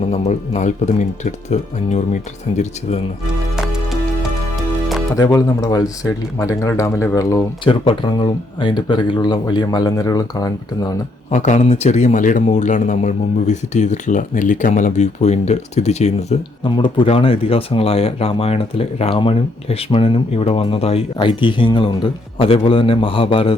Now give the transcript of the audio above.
നമ്മൾ 40 മിനിറ്റ് എടുത്ത് 500 മീറ്റർ സഞ്ചരിച്ചതെന്ന്. അതേപോലെ നമ്മുടെ വലത് സൈഡിൽ മലങ്കര ഡാമിലെ വെള്ളവും ചെറുപട്ടണങ്ങളും അതിന്റെ പിറകിലുള്ള വലിയ മലനിരകളും കാണാൻ പറ്റുന്നതാണ്. ആ കാണുന്ന ചെറിയ മലയുടെ മുകളിലാണ് നമ്മൾ മുമ്പ് വിസിറ്റ് ചെയ്തിട്ടുള്ള നെല്ലിക്കാമല വ്യൂ പോയിന്റ് സ്ഥിതി ചെയ്യുന്നത്. നമ്മുടെ പുരാണ ഇതിഹാസങ്ങളായ രാമായണത്തിലെ രാമനും ലക്ഷ്മണനും ഇവിടെ വന്നതായി ഐതിഹ്യങ്ങളുണ്ട്. അതേപോലെ തന്നെ മഹാഭാരത.